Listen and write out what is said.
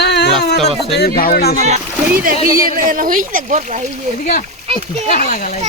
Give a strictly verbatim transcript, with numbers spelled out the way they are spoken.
Glass cup আছে। এই দেখ, এই দেখ, বড়।